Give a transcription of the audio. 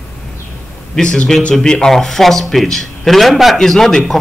This is going to be our first page. Remember, it's not the